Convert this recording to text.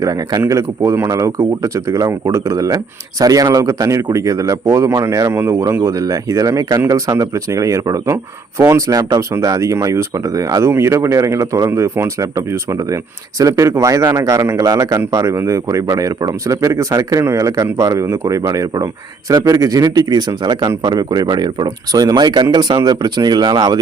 கண்களுக்கு போதுமான அளவுக்கு ஊட்டச்சத்துக்களை அவங்க கொடுக்கறதில்ல, சரியான அளவுக்கு தண்ணீர் குடிக்கிறதில்ல, போதுமான நேரம் வந்து உறங்குவதில்லை. இதெல்லாமே கண்கள் சார்ந்த பிரச்சனைகளை ஏற்படுத்தும். ஃபோன்ஸ், லேப்டாப்ஸ் வந்து அதிகமாக யூஸ் பண்ணுறது, அதுவும் இரவு நேரங்களில் தொடர்ந்து phones, laptop use பண்ணுறது. சில பேருக்கு வயதான காரணங்களால் கண் பார்வை வந்து குறைபாடு ஏற்படும். சில பேருக்கு சர்க்கரை நோயால் கண் பார்வை வந்து குறைபாடு ஏற்படும். சில பேருக்கு ஜெனட்டிக் ரீசன்ஸால் கண் பார்வை குறைபாடு ஏற்படும். ஸோ இந்த மாதிரி கண்கள் சார்ந்த பிரச்சனைகளால் அவதி.